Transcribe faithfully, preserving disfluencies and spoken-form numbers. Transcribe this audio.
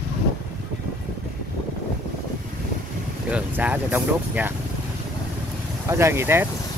Đường xá thì đông đúc nha. Bao giờ nghỉ Tết?